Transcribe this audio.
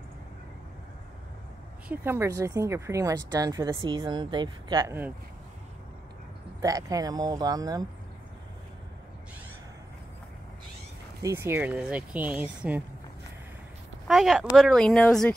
Cucumbers, I think, are pretty much done for the season. They've gotten that kind of mold on them. These here are the zucchinis, and I got literally no zucchini.